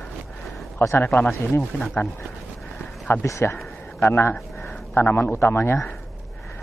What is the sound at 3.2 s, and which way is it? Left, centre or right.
Speech, left.